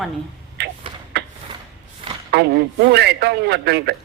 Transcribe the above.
นี่ เอา ปู่ได้ต่องวดตั้งแต่